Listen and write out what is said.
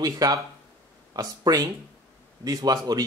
We have a spring. This was originally.